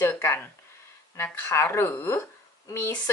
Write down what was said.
จอกัน นะคะ หรือมี